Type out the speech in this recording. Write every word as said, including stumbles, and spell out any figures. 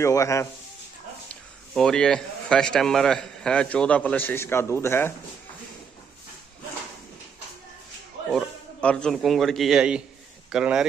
हुआ है। और ये फर्स्ट टाइमर है, चौदह प्लस इसका दूध है। और अर्जुन कुंगड़ की आई करनारी।